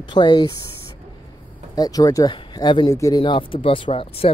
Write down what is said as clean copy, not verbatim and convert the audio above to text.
Place at Georgia Avenue, getting off the bus route.